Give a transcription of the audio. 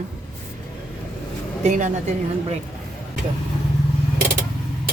Tingnan natin yung handbrake. Ito.